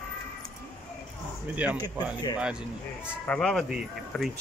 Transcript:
Vediamo qua le immagini. Si parlava di